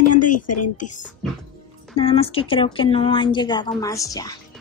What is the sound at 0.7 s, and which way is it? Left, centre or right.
Speech, left.